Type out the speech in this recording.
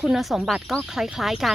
คุณสมบัติก็คล้ายๆกัน